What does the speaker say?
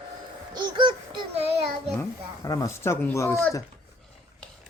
이것도 내야겠다. 응? 하람아, 숫자 공부하게 숫자.